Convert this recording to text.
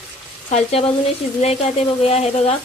खालच्या बाजूने शिजलंय का ते बघूया. हे बघा.